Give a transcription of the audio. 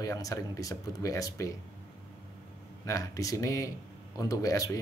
yang sering disebut WSP. Nah, di sini untuk WSP.